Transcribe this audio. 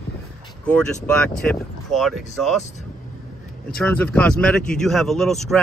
Gorgeous black tip quad exhaust. In terms of cosmetic, you do have a little scratch.